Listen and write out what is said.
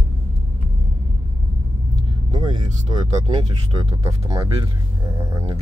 Ну и стоит отметить, что этот автомобиль не